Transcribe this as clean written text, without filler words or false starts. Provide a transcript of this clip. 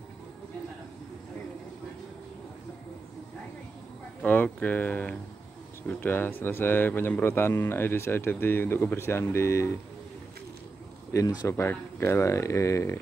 Oke, sudah selesai penyemprotan Aedes aegypti untuk kebersihan di Insopek KLIA.